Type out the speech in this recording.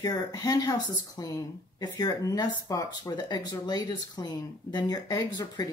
If your hen house is clean, if your nest box where the eggs are laid is clean, then your eggs are pretty.